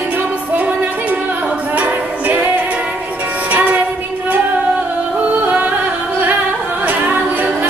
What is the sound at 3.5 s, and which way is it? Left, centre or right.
Music, right.